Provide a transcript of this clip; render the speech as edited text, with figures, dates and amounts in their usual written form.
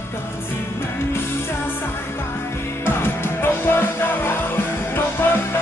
ก่อนที่มันจะสายไป